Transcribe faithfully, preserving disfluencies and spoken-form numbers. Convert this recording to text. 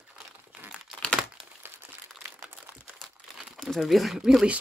It's a really, really